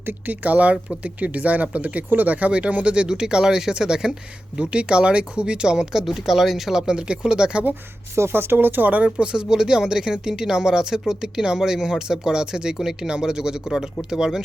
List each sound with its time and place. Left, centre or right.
0.3 s speech: right
2.1 s speech: right
3.1 s speech: right
4.5 s speech: right
5.7 s speech: centre
6.1 s speech: centre
6.7 s speech: right
8.5 s speech: right
9.0 s speech: right